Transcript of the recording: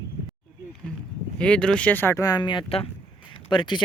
हे दृश्य साठवून आम्ही आता परतीच्या.